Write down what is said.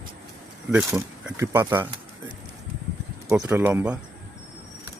দেখুন একটি পাতা কতটা লম্বা।